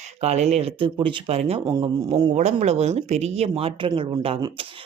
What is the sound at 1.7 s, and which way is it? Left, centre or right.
Speech, centre.